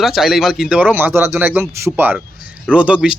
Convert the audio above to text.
চাইলে এই মাল কিনতে পারো, মাছ ধরার জন্য একদম সুপার। রোদ হোক বৃষ্টি।